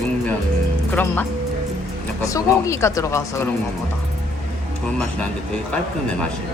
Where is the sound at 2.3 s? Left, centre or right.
Centre.